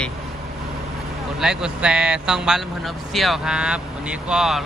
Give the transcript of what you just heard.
กดไลค์กดแชร์ช่องบ้านลำเพลิน Official ครับ วันนี้ก็